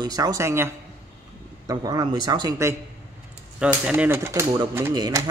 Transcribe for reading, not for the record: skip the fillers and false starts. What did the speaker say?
16 cm nha, tầm khoảng là 16 cm. Rồi thì anh em là thích cái bộ đục mỹ nghệ này.